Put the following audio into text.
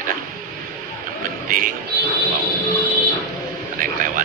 Yang penting, wow, ada yang lewat.